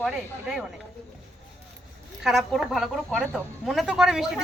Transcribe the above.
করে, এটাই অনেক। খারাপ করুক ভালো করুক, করে তো, মনে তো করে মিষ্টি।